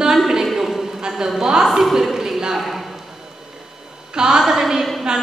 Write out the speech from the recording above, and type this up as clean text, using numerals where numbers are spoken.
தான் கிடைக்கும். அந்த வாசிப்பு இருக்கு இல்லைங்களா? காதலனை நான்.